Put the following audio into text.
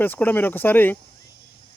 కూడా మీరు ఒకసారి.